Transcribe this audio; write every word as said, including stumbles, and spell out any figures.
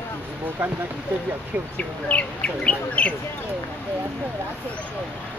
无简单，伊这要扣少。对，对啊，扣啦，扣少。